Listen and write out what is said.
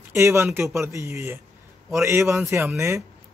A1 के ऊपर दी हुई है और A1 से हमने।